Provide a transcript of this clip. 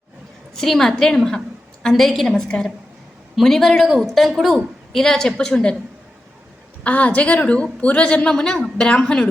శ్రీమాత్రే నమః. అందరికీ నమస్కారం. మునివరుడగు ఉత్తంకుడు ఇలా చెప్పుచుండెను. ఆ అజగరుడు పూర్వజన్మమున బ్రాహ్మణుడు.